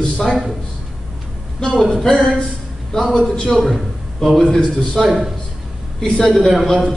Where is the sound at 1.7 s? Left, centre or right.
Centre.